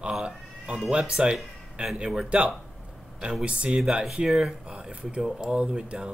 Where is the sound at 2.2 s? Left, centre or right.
Right.